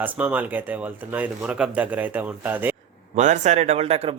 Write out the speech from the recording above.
అస్మా మాల్కి అయితే వెళ్తున్నా. ఇది మురకబ్ దగ్గర అయితే ఉంటుంది. మొదటిసారి డబుల్ డెక్కర్.